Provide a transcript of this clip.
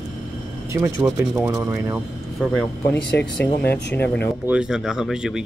Too much whooping going on right now. For real. 26 single match, you never know. Boils down to how much did we